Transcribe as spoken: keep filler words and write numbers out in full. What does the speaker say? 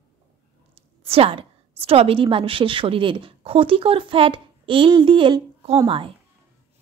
চার, স্ট্রবেরি মানুষের শরীরের ক্ষতিকর ফ্যাট এলডিএল কমায়।